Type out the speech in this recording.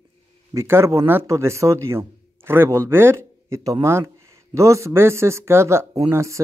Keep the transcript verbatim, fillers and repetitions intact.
Bicarbonato de sodio. Revolver y tomar dos veces cada una semana.